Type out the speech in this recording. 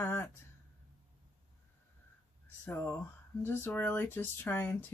So I'm just really just trying